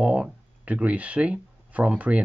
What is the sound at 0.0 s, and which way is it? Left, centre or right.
Speech, right.